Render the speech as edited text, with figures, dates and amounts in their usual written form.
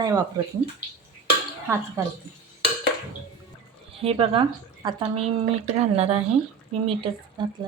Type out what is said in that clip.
नाही वापरत मी, हाच घालते. हे बघा, आता मी मीठ घालणार आहे. मी मीठच घातलं.